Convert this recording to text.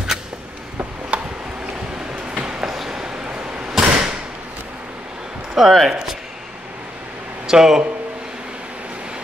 All right, so.